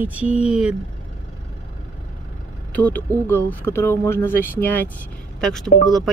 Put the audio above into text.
Найти тот угол, с которого можно заснять так, чтобы было